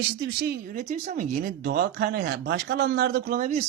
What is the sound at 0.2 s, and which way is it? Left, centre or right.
Speech, right.